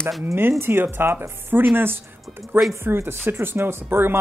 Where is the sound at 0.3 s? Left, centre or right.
Right.